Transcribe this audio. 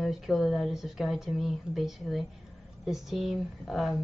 Killer that is subscribed to me, basically. This team,